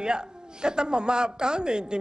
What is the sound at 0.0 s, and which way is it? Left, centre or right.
A man's voice, right.